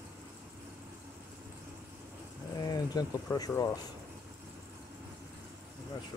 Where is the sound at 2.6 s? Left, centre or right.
Centre.